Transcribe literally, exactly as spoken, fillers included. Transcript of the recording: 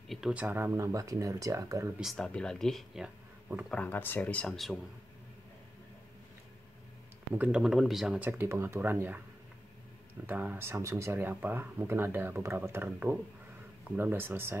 Itu cara menambah kinerja agar lebih stabil lagi ya untuk perangkat seri Samsung. Mungkin teman-teman bisa ngecek di pengaturan ya, entah Samsung seri apa, mungkin ada beberapa tertentu. Kemudian udah selesai.